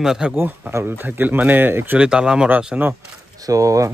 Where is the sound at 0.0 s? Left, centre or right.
Centre.